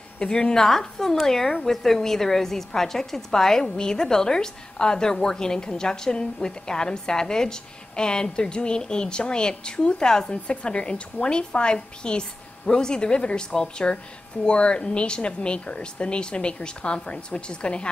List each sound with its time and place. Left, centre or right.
0.2 s a woman's voice: centre